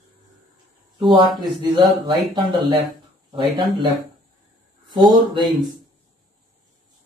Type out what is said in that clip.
Two arteries, these are right and left, right and left. Four veins.